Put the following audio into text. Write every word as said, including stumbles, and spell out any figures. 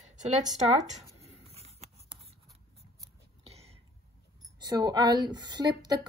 So let's start. So I'll flip the